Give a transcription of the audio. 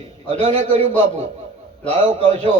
અજોને કર્યું બાપુ, લાયો કળશો.